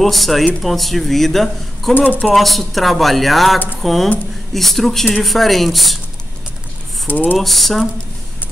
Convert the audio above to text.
Força e pontos de vida. Como eu posso trabalhar com structs diferentes? Força.